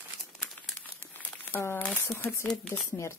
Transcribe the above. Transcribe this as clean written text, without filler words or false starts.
Сухоцвет бессмертия.